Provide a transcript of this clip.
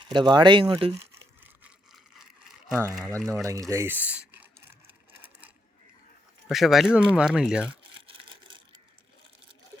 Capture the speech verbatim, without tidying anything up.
ഇവിടെ വാടക ഇങ്ങോട്ട്. ആ, വന്നു തുടങ്ങി ഗൈസ്. പക്ഷെ വലുതൊന്നും പറഞ്ഞില്ല.